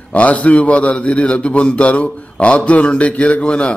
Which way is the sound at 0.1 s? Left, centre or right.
Left.